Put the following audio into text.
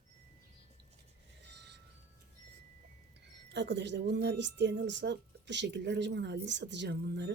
Arkadaşlar bunlar isteyen alırsa bu şekilde aranjman halinde satacağım bunları.